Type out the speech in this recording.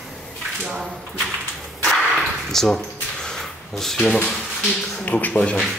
Ja. So, was ist hier noch? Druckspeicher.